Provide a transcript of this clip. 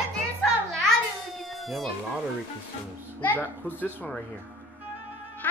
There's a lot of Ricky Tsums. You have a lot of Ricky Tsums. Who's that? Who's this one right here?